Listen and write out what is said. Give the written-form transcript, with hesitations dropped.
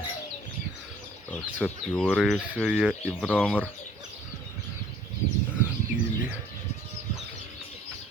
Так, це піори ще є і брамер. Білі.